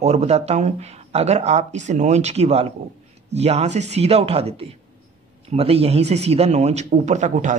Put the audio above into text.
और बताता हूँ, अगर आप इस 9 इंच की वाल को यहाँ से सीधा उठा देते, मतलब यहीं से सीधा 9 इंच ऊपर तक उठा।